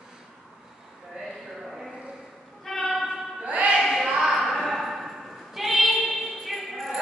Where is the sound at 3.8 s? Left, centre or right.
Centre.